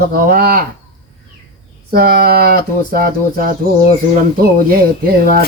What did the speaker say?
ภะคะวา สาธุสาธุสาธุสุรันโตเยเทวา